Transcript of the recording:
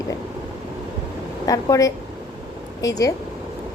তারপরে এই যে।